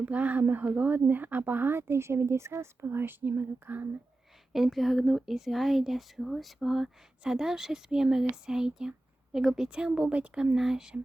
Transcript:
Брагами голодних, а багатих же відіслав з порожніми руками. Він пригорнув Ізраїля, слугу свого, згадавши своє милосердя, як обіцяв був батькам нашим.